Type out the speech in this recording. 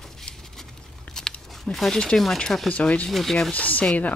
If I just do my trapezoid, you'll be able to see that